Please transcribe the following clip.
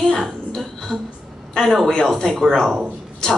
And I know we all think we're all tough.